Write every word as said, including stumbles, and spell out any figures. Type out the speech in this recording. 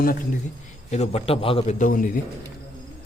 ఉన్నట్లుంది ఇది. ఏదో బట్ట బాగా పెద్దగా ఉంది ఇది.